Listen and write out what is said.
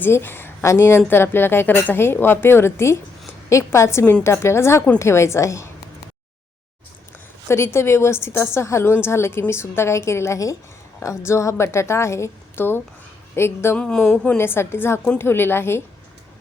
आणि नंतर आपल्याला काय करायचं आहे, वाफेवरती एक 5 मिनटं आपल्याला झाकून ठेवायचं आहे. तर इथं व्यवस्थित असं हलवून झालं की मी सुद्धा काय केलेलं आहे, जो हा बटाटा आहे तो एकदम मऊ होण्यासाठी झाकून ठेवलेला आहे.